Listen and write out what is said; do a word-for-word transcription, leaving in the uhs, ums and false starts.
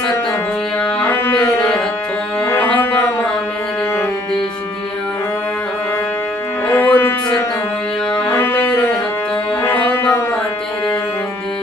होइयां मेरे हत्थों हवावां मेरे देश दियां, ओ रुखसत होइयां मेरे हत्थों हवावां तेरे।